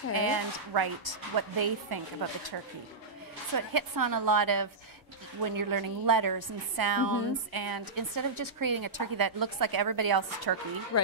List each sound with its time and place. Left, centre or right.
0.1 s a woman's voice: right
3.5 s a woman's voice: right